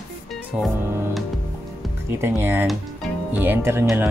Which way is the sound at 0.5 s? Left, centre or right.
Centre.